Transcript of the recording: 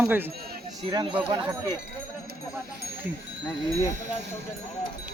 श्रीरंग बबन हाके. ठीक. नाही, विवेक.